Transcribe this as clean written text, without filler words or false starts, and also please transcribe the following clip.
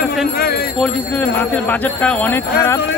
Poultry মাছের বাজারটা অনেক খারাপ।